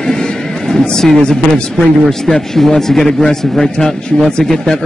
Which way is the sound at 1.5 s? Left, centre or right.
Centre.